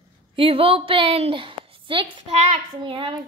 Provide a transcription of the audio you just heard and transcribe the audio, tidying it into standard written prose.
We've opened 6 packs and we haven't